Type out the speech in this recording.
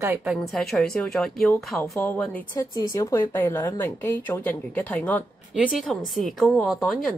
計，並且取消咗要求貨運列車至少配備兩名機組人員嘅提案。與此同時，共和黨人。